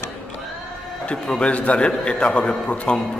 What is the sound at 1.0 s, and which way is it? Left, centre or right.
A man's voice, centre.